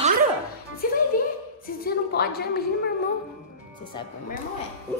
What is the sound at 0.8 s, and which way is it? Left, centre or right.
A woman's voice, left.